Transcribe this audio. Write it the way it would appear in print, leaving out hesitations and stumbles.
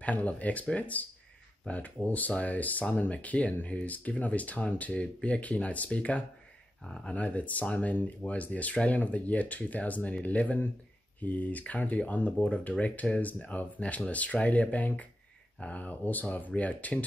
Panel of experts, but also Simon McKeon, who's given of his time to be a keynote speaker. I know that Simon was the Australian of the Year 2011. He's currently on the board of directors of National Australia Bank, also of Rio Tinto.